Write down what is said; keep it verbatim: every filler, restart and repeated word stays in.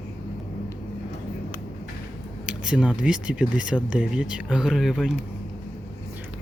Ціна двісті п'ятдесят дев'ять гривень.